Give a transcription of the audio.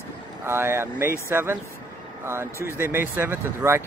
On May 7th, on Tuesday, May 7th at the Rocky